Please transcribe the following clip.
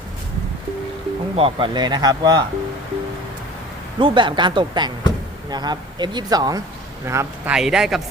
ต้องบอกก่อนเลยนะครับว่า รูปแบบการตกแต่งนะครับ F22 นะครับใส่ได้กับ